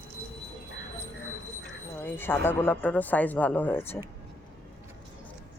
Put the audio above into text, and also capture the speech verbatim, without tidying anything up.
এই সাদা গোলাপটারও সাইজ ভালো হয়েছে।